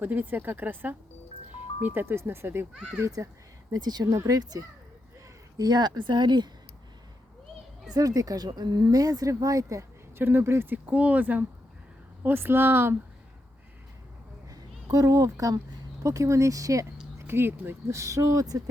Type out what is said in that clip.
Подивіться, яка краса. Мій татусь насадив. Подивіться на ці чорнобривці. І я взагалі завжди кажу, не зривайте чорнобривці козам, ослам, коровкам, поки вони ще квітнуть. Ну що це таке?